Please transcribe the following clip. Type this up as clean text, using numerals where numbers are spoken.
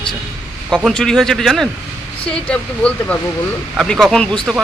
আচ্ছা, কখন চুরি হয়েছে এটা জানেন? সেইটা কি বলতে পারবো বলুন? আপনি কখন বুঝতে পারলেন?